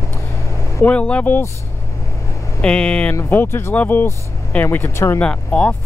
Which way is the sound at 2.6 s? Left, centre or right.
Centre.